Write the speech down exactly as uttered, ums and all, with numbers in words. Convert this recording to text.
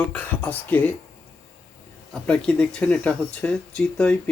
আজকে আপনারা কি দেখছেন, এটা হচ্ছে চিতই।